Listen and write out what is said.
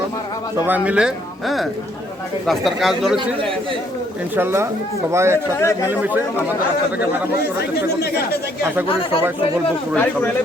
সবাই মিলে হ্যাঁ রাস্তার কাজ ধরেছি। ইনশাল্লাহ সবাই একসাথে মিলেমিশে আমাদের রাস্তাটাকে মেরামত করার চেষ্টা করতেছি। আশা করি সবাই সুফল ভোগ করবে ইনশাল্লাহ।